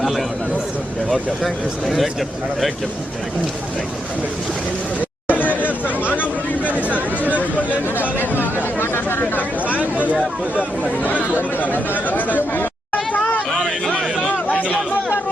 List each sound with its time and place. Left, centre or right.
0.0 s a man's voice: centre
5.3 s chatter: left
5.6 s chatter: right
7.2 s chatter: left
7.9 s chatter: left
8.8 s chatter: left
9.7 s a sound: right
11.0 s chatter: left
11.6 s chatter: left
13.1 s hubbub: left